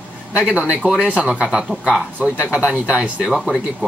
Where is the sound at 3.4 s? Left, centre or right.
Centre.